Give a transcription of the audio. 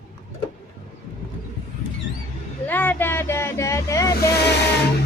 La da da da da da.